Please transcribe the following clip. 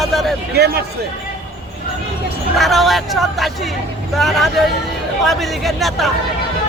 কে মারছে? তারাও এক সন্ত্রাসী, তারা আওয়ামী লীগের নেতা।